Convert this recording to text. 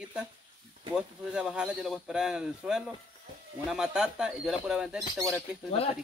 Vos te subís a bajarla, yo la voy a esperar en el suelo, una matata, y yo la puedo vender y te voy a el pisto.